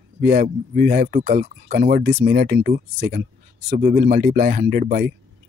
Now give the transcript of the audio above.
We have to convert this minute into second. So we will multiply 100 by